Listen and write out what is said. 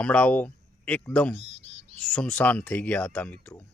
ગામડાઓ એકદમ સુનસાન થઈ ગયા હતા મિત્રો.